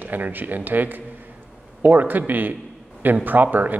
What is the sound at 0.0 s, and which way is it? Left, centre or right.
Speech, right.